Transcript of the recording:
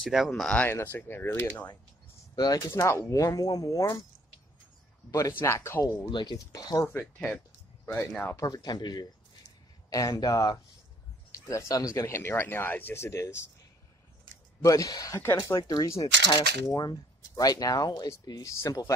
See that with my eye, and that's like really annoying. But like, it's not warm, warm, warm, but it's not cold. Like, it's perfect temp right now, perfect temperature. And that sun is gonna hit me right now. Yes, it is. But I kind of feel like the reason it's kind of warm right now is the simple fact.